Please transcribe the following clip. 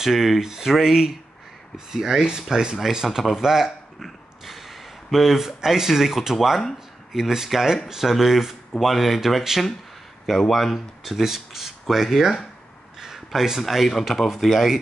2, 3. It's the ace. Place an ace on top of that. Move ace is equal to 1 in this game, so move 1 in any direction. Go 1 to this square here. Place an 8 on top of the